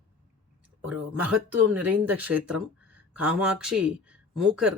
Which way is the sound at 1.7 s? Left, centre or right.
Centre.